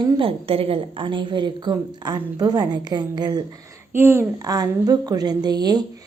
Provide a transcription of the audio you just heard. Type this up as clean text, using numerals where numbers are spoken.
என் பக்தர்கள் அனைவருக்கும் அன்பு வணக்கங்கள். என் அன்பு குழந்தையே,